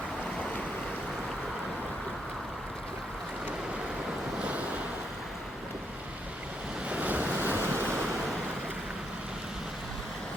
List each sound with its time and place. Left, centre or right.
4.4 s waves: right
6.9 s waves: right